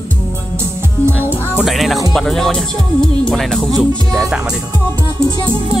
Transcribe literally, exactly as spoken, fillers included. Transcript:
Đấy, con đẩy này là không bật đâu nha các bác nhá. Con này là không dùng, để tạm vào đây thôi.